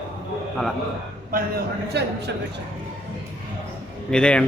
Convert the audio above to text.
అలా. ఇదే.